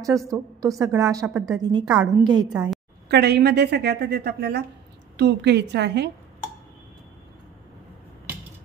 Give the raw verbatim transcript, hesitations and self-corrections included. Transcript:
असतो तो सगळा अशा पद्धतीने काढून घ्यायचा आहे. कढईमध्ये सगळ्यात आधी आपल्याला तूप घ्यायचं आहे.